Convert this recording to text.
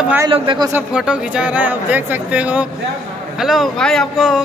भाई लोग देखो सब फोटो खिंचा रहा है, आप देख सकते हो। हेलो भाई, आपको।